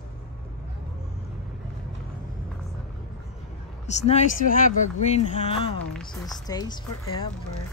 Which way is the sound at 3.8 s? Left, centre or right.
Left.